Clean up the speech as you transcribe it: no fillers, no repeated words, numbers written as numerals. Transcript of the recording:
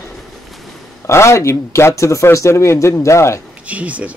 Alright, you got to the first enemy and didn't die. Jesus.